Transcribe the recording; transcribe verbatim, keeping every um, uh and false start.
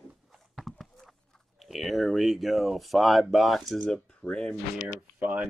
Here we go. Five boxes of Premier Fun.